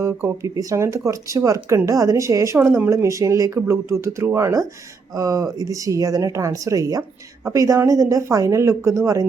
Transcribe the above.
Copy paste അങ്ങനത്തെ കുറച്ച് വർക്കുണ്ട്. അതിന് ശേഷമാണ് നമ്മൾ മെഷീനിലേക്ക് ബ്ലൂടൂത്ത് ത്രൂ ആണ് ഇത് ചെയ്യുക, അതിനെ ട്രാൻസ്ഫർ ചെയ്യുക. അപ്പോൾ ഇതാണ് ഇതിന്റെ ഫൈനൽ ലുക്ക് എന്ന് പറയുന്നത്.